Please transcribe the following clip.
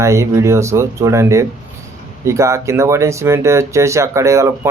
Videos చూడండి. ఇక కింద పడిన సిమెంట్ వచ్చేసి అక్కడే కలుపుకొని.